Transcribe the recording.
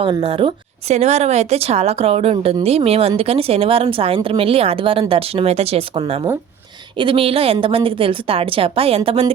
ఉన్నారు. శనివారం అయితే చాలా క్రౌడ్ ఉంటుంది. మేము అందుకని శనివారం సాయంత్రం వెళ్ళి ఆదివారం దర్శనం అయితే చేసుకున్నాము. ఇది మీలో ఎంతమందికి తెలుసు తాడిచేప? ఎంతమంది?